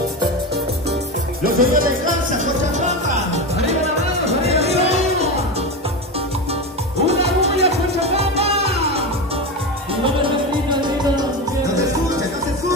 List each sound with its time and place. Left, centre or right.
1.4 s music: right
4.3 s music: right
7.1 s music: right
10.0 s music: centre